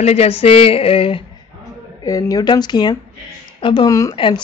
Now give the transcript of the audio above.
पहले जैसे new terms की हैं, अब हम।